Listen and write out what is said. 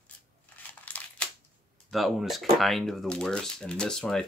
That one was kind of the worst, and this one I